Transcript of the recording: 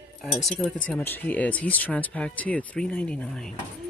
All right, let's take a look and see how much he is. He's Transpac too, $3.99.